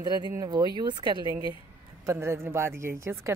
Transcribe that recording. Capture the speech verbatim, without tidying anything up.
पंद्रह दिन वो यूज़ कर लेंगे, पंद्रह दिन बाद ये यूज़ कर।